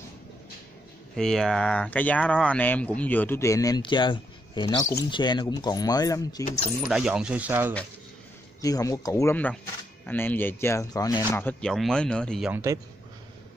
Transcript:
Thì cái giá đó anh em cũng vừa túi tiền anh em chơi. Thì nó cũng xe nó cũng còn mới lắm, chứ cũng đã dọn sơ sơ rồi, chứ không có cũ lắm đâu. Anh em về chơi, còn anh em nào thích dọn mới nữa thì dọn tiếp.